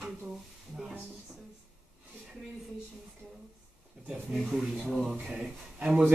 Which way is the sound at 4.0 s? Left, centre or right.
Centre.